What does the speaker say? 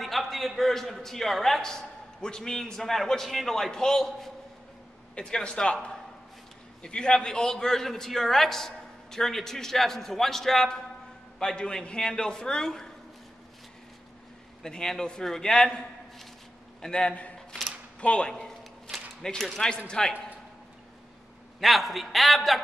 The updated version of the TRX, which means no matter which handle I pull, it's gonna stop. If you have the old version of the TRX, turn your two straps into one strap by doing handle through, then handle through again, and then pulling. Make sure it's nice and tight. Now for the abductor.